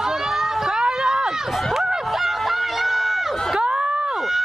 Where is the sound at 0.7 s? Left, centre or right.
Right.